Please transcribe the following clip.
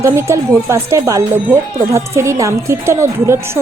আগামীকাল ভোর 5টায় বাল্যভোগ, প্রভাত ফেরি, নামকীর্তন ও ধুলট।